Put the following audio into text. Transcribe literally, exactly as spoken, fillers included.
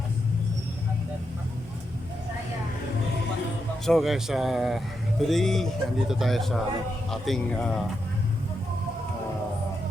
So guys, uh, today nandito tayo sa ano, ating uh, uh,